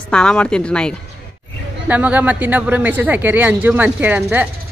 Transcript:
ಸ್ನಾನ ಮಾಡ್ತೀನಿ ರೀ ನಾ ಈಗ. ನಮಗೆ ಮತ್ತೆ ಇನ್ನೊಬ್ರು ಮೆಸೇಜ್ ಹಾಕ್ಯಾರಿ ಅಂಜುಮ್ ಅಂತ ಹೇಳಂದು.